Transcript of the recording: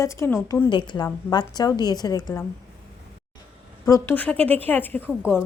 আজকে নতুন দেখলাম, বাচ্চাও দিয়েছে দেখলাম। প্রত্যুষাকে দেখে আজকে খুব গর্ব।